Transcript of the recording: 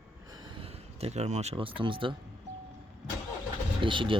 Tekrar marşa bastığımızda yeşil yanıyor.